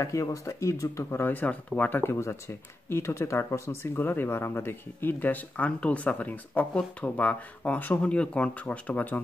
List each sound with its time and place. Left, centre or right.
0.0 s speech: left
1.2 s speech: left